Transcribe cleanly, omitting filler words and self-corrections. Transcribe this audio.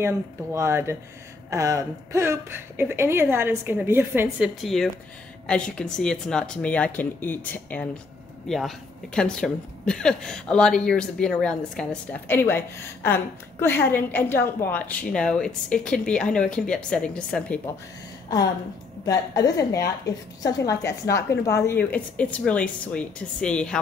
Blood, poop, if any of that is going to be offensive to you, as you can see, it's not to me. I can eat, and yeah, it comes from a lot of years of being around this kind of stuff. Anyway, go ahead and don't watch. You know, it can be, I know it can be upsetting to some people. But other than that, if something like that's not going to bother you, it's really sweet to see how